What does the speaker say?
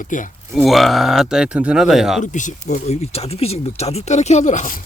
어때? 우와, 따 튼튼하다, 야. 구릿빛이 뭐 자주빛이 뭐 자주 따르게 하더라.